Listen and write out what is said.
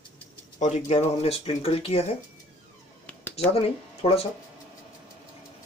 Oregano हमने sprinkle किया है, ज़्यादा नहीं, थोड़ा सा।